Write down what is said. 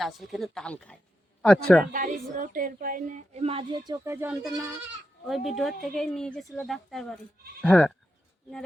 সেখানে তাল খায়। আচ্ছা। গাড়ি ঘোড়াও টের পায় না। এই মাঝে চোখে যন্ত্রণা, ওই বিডোর থেকেই নিয়ে গেছিল ডাক্তার বাড়ি। হ্যাঁ।